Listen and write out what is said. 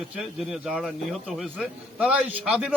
হয়েছে, যারা নিহত হয়েছে, তারা এই স্বাধীনতা।